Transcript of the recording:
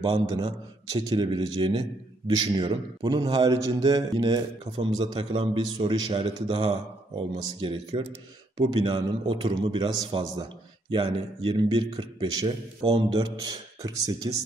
Bandına çekilebileceğini düşünüyorum. Bunun haricinde yine kafamıza takılan bir soru işareti daha olması gerekiyor. Bu binanın oturumu biraz fazla. Yani 21.45'e 14.48.